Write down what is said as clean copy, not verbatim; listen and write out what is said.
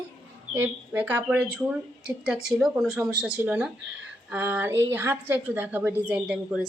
এই কাপড়ের ঝুল ঠিকঠাক ছিল, কোনো সমস্যা ছিল না। আর এই হাতটা একটু দেখাবো, ডিজাইনটা আমি করেছি।